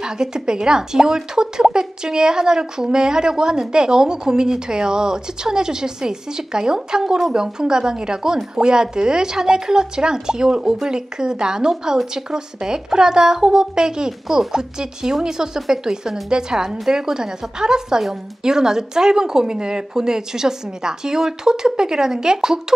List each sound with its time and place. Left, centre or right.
0.0 s speech: right